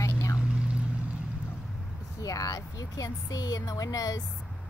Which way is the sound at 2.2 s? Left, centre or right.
Left.